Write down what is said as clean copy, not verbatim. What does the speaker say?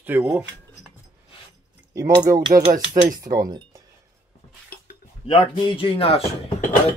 Tyłu i mogę uderzać z tej strony. Jak nie idzie inaczej, ale